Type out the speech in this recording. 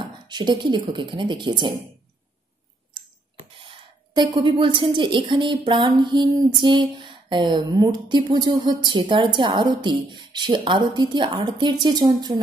সেটা কি লেখক এখানে দেখিয়েছেন। তাই কবি বলছেন যে এখানে প্রাণহীন যে মূর্তি পুজো হচ্ছে, তার যে আরতি, সে আরতিতে আর্তের যে যন্ত্রণা।